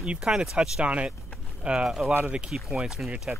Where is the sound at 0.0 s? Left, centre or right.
Centre.